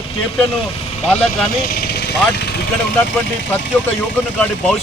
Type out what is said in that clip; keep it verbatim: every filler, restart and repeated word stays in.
Captain వాళ్ళకు కానీ, ఇక్కడ ఉన్నటువంటి ప్రతి ఒక్క యువకుని కానీ భవిష్యత్తు.